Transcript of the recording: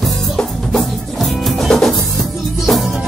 (no speech)